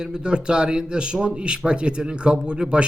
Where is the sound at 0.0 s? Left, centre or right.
Centre.